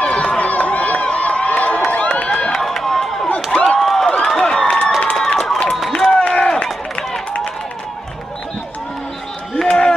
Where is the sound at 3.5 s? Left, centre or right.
Left.